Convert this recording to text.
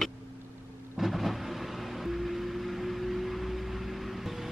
(no speech)